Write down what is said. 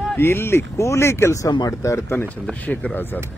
ಇಲ್ಲಿ ಕೂಲಿ ಕೆಲಸ ಮಾಡ್ತಾ ಇರ್ತಾನೆ ಚಂದ್ರಶೇಖರ್ ಆಜಾದ್.